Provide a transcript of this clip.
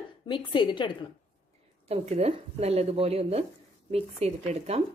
Mix ചെയ്തിട്ട് എടുക്കണം. നമുക്കിത് നല്ലതുപോലെ ഒന്ന് മിക്സ് ചെയ്തിട്ടെടുക്കാം.